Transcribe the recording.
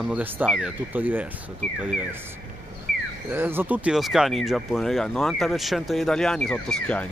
D'estate è tutto diverso, è tutto diverso. Sono tutti toscani in Giappone, raga, il 90% degli italiani sono toscani.